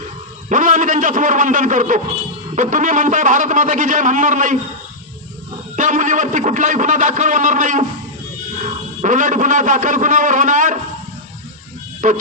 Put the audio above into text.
म्हणून आम्ही त्यांच्यासमोर वंदन करतो. पण तुम्ही म्हणताय भारत माता की जय म्हणणार नाही, त्या मुलीवरती कुठलाही गुन्हा दाखल होणार नाही. उलट गुन्हा दाखल गुन्हावर होणार. तो.